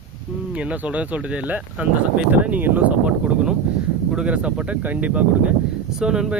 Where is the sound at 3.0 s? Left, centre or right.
Centre.